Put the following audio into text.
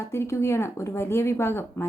കാത്തിരിക്കുകയാണ് ഒരു വലിയ വിഭാഗം.